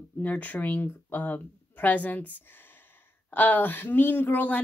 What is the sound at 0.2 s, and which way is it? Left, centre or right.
Speech, left.